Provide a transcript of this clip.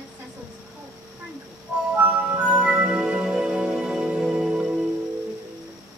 Cecil's Court, Franklin.